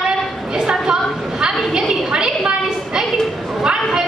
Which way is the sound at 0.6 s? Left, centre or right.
Centre.